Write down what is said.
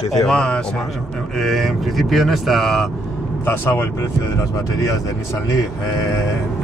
O más. O más. En principio no está tasado el precio de las baterías del Nissan Leaf.